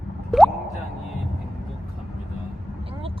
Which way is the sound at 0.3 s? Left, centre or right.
Centre.